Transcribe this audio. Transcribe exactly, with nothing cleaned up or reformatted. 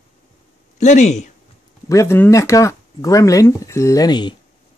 Lenny. We have the NECA Gremlin Lenny.